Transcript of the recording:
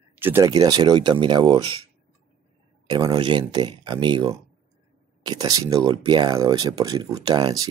Yo te la quiero hacer hoy también a vos, hermano oyente, amigo, que estás siendo golpeado a veces por circunstancias.